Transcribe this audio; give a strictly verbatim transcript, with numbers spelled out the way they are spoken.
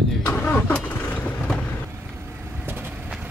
Neviem.